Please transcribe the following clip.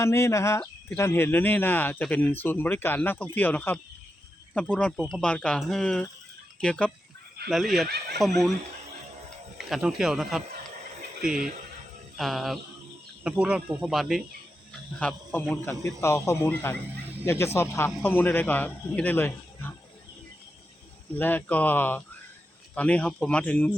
อันนี้นะฮะที่ท่านเห็นอยู่นี่นะจะเป็นศูนย์บริการนักท่องเที่ยวนะครับ น้ำพุร้อนโป่งพระบาทกาเฮอเกี่ยวกับรายละเอียดข้อมูล การท่องเที่ยวนะครับ ที่ น้ำพุร้อนโป่งพระบาทนี้ นะครับ ข้อมูลการติดต่อข้อมูลกัน อยากจะสอบถามข้อมูลใดๆก็ที่นี้ได้เลยนะ และก็ ตอนนี้ครับผมมาถึง